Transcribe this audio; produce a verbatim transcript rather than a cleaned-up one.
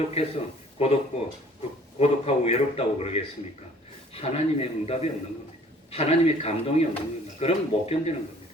부족해서 고독고 고독하고 외롭다고 그러겠습니까? 하나님의 응답이 없는 겁니다. 하나님의 감동이 없는 겁니다. 그럼 못 견디는 겁니다.